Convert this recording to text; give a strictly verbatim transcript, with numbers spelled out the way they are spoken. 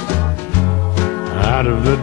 Out of the